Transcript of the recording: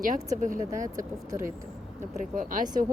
Як це виглядає, це повторити? Наприклад, а сьогодні.